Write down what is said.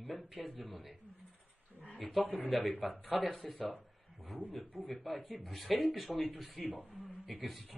Même pièce de monnaie. Et tant que vous n'avez pas traversé ça, vous ne pouvez pas être libre. Vous serez libre puisqu'on est tous libres. Et que c'est